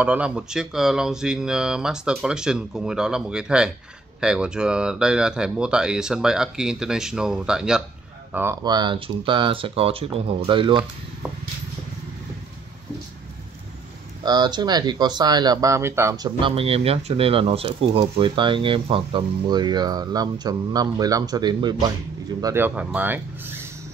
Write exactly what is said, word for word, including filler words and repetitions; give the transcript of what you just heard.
Đó là một chiếc Longines Master Collection, cùng với đó là một cái thẻ. Thẻ của đây là thẻ mua tại sân bay Aki International tại Nhật. Đó, và chúng ta sẽ có chiếc đồng hồ đây luôn. À, chiếc này thì có size là ba mươi tám chấm năm anh em nhé, cho nên là nó sẽ phù hợp với tay anh em khoảng tầm mười lăm chấm năm, mười lăm cho đến mười bảy thì chúng ta đeo thoải mái.